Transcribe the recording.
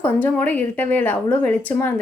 கொஞ்சம் கூட இருட்டவே இல்லை, அவ்வளோ வெளிச்சமாக இருந்துச்சு.